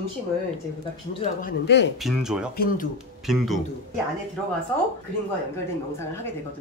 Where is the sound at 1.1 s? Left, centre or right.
Left.